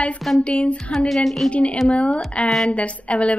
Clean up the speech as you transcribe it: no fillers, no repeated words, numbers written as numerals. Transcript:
Size contains 118 ml and that's available.